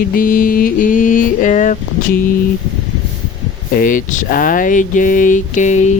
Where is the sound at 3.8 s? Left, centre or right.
Left.